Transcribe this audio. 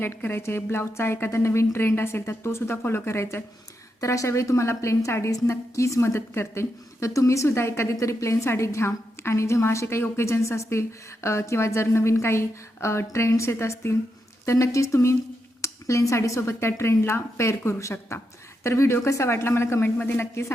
करायचे आहे, ब्लाऊजचा एखादा नवीन ट्रेंड असेल तर तोसुद्धा फॉलो करायचा आहे. तर अशा वेळी तुम्हाला प्लेन साडीज नक्कीच मदत करते. तर तुम्हीसुद्धा एखादी तरी प्लेन साडी घ्या आणि जेव्हा असे काही ओकेजन्स असतील किंवा जर नवीन काही ट्रेंड्स येत असतील तर नक्कीच तुम्ही प्लेन साडीसोबत त्या ट्रेंडला पेअर करू शकता. तर व्हिडिओ कसा वाटला मला कमेंटमध्ये नक्की सांगा.